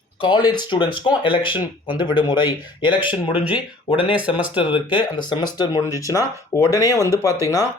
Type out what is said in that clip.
College ஸ்டூடெண்ட்ஸ்க்கும் election வந்து விடுமுறை. Election முடிஞ்சு உடனே செமஸ்டர் இருக்குது. அந்த செமஸ்டர் முடிஞ்சிச்சுன்னா உடனே வந்து பார்த்தீங்கன்னா